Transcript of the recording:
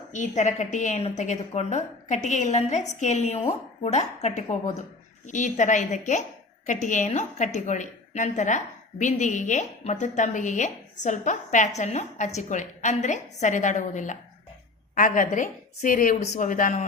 ಈ ಥರ ಕಟ್ಟಿಗೆಯನ್ನು ತೆಗೆದುಕೊಂಡು, ಕಟ್ಟಿಗೆ ಇಲ್ಲಾಂದರೆ ಸ್ಕೇಲ್ ನೀವು ಕೂಡ ಕಟ್ಟಿಕೋಬೋದು. ಈ ಥರ ಇದಕ್ಕೆ ಕಟ್ಟಿಗೆಯನ್ನು ಕಟ್ಟಿಕೊಳ್ಳಿ. ನಂತರ ಬಿಂದಿಗೆಗೆ ಮತ್ತು ತಂಬಿಗೆಗೆ ಸ್ವಲ್ಪ ಪ್ಯಾಚನ್ನು ಹಚ್ಚಿಕೊಳ್ಳಿ, ಅಂದರೆ ಸರಿದಾಡುವುದಿಲ್ಲ. ಹಾಗಾದರೆ ಸೀರೆ ಉಡಿಸುವ ವಿಧಾನವನ್ನು.